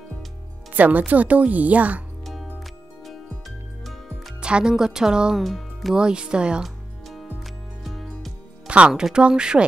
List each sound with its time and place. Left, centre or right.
0.7 s speech: right
3.0 s music: centre
4.4 s speech: centre
5.4 s speech: centre
5.9 s speech: centre
6.6 s music: centre
8.6 s speech: right